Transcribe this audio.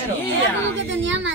Era como que tenía.